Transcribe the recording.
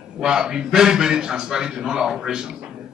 We have been very, very transparent in all our operations.